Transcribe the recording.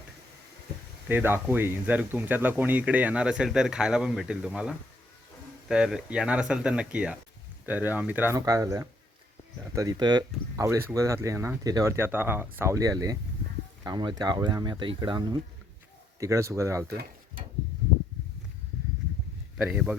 ते दाखवूही. जर तुमच्यातला कोणी इकडे येणार असेल तर खायला पण भेटेल तुम्हाला. तर येणार असेल तर नक्की या. तर मित्रांनो, काय झालं, आता तिथं आवळे सुकत घातले आहे ना, त्याच्यावरती आता सावली आले, त्यामुळे ते आवळे आम्ही आता इकडं आणून तिकडे सुकत घालतोय. तर हे बघा.